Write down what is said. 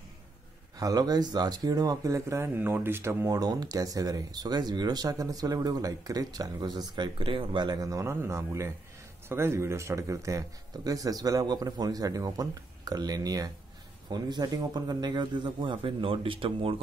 Hello guys, आज की video में आपके लेकर आए हैं no disturb mode on कैसे करें। So guys, video start करने से पहले वीडियो को लाइक करें, चैनल को सब्सक्राइब करें और बेल आइकन दबाना ना भूलें। So guys, video start करते हैं। तो गाइस, सबसे पहले आपको अपने फ़ोन की सेटिंग ओपन कर लेनी है। फ़ोन की सेटिंग ओपन करने के बाद आपको यहाँ पे no disturb mode का